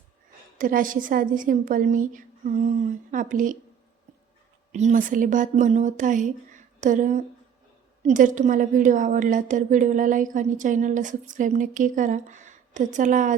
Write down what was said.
तर अशी साधी सिंपल मी आपली मसाले भात बनवत आहे. तर जर तुम्हाला व्हिडिओ आवडला तर व्हिडिओला लाईक आणि चॅनलला सबस्क्राईब नक्की करा. तर चला.